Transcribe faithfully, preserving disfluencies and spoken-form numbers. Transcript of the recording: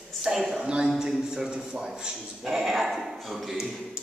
Stai εδώ. nineteen thirty-five she's born. Okay.